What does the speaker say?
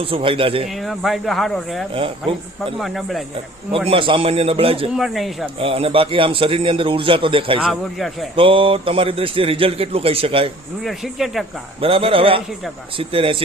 શું ફાયદા છે? એનો ફાયદો સારો છે. પગમાં નબળાઈ છે. પગમાં સામાન્ય નબળાઈ છે. ઉંમરના હિસાબે. અને બાકી આમ શરીરની અંદર ઉર્જા તો દેખાય છે. ઉર્જા છે. તો તમારી દ્રષ્ટિએ રિઝલ્ટ કેટલું કહી શકાય? રિઝલ્ટ 70%. બરાબર. હવે 80%. 70-80.